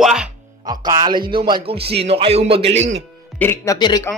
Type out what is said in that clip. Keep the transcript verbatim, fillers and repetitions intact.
Wah! Akala nyo naman kung sino kayong magaling. Tirik na tirik ang